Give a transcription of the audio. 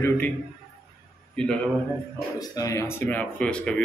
Duty ये लगा हुआ है। और इस तरह यहाँ से मैं आपको इसका व्यू।